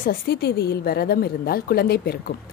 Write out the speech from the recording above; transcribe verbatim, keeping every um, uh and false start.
சஷ்டி திதியில் விரதம் இருந்தால் குழந்தை பிறக்கும்.